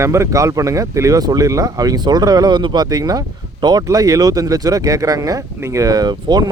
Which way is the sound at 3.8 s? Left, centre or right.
Right.